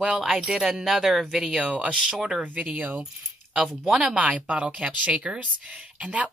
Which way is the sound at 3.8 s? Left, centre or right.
Centre.